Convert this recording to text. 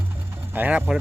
ไปครับ